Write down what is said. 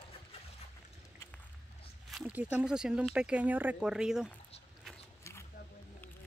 Aquí estamos haciendo un pequeño recorrido.